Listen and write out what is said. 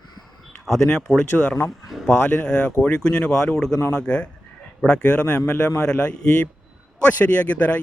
അതിനെ പൊളിച്ചു തരണം. പാല് കോഴിക്കുഞ്ഞിന് പാല് കൊടുക്കുന്ന കണക്ക് ഇവിടെ കയറുന്ന MLA-മാരെല്ലാം ഇപ്പം ശരിയാക്കി തരാം.